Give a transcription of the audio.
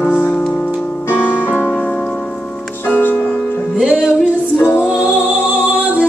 There is more.